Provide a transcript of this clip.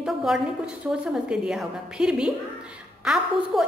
तो गॉड ने कुछ सोच समझ के दिया होगा, फिर भी आप उसको।